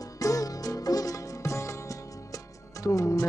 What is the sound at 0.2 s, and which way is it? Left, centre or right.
Music, left.